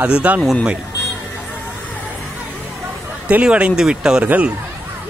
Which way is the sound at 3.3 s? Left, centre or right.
Centre.